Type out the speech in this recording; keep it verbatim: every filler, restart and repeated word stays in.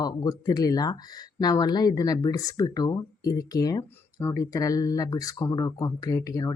ಗೊತ್ತಿರಲಿಲ್ಲ. ನಾವೆಲ್ಲ ಇದನ್ನು ಬಿಡಿಸ್ಬಿಟ್ಟು ಇದಕ್ಕೆ ನೋಡಿ ಈ ಥರ ಎಲ್ಲ ಬಿಡಿಸ್ಕೊಂಬಿಡ್ಬೇಕು ಒಂದು ಪ್ಲೇಟಿಗೆ ನೋಡಿ.